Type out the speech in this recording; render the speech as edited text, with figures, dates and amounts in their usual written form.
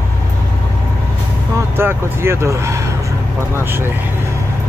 Вот так вот еду уже по нашей.